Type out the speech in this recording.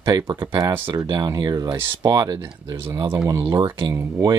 Paper capacitor down here that I spotted. There's another one lurking way